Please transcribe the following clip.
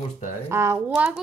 Gusta, ¿eh? Agua.